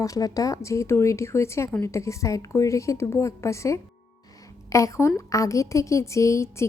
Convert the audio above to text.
মশলাটা যেহেতু রেডি হয়েছে, এখন এটাকে সাইড করে রেখে দেবো একপাশে। এখন আগে থেকে যেই